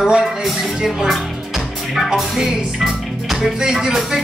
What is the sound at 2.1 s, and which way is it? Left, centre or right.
Music, centre.